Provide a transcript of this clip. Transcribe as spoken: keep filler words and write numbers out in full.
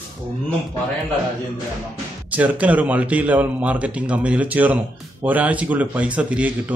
ഒന്നും പറയണ്ട രാജേന്ദ്ര അണ്ണ. ചെറുക്കൻ ഒരു multi level marketing കമ്പനിയിൽ ചേർന്നു. ഒരാഴ്ചക്കുള്ളിൽ പൈസ തിരികെ കിട്ടും.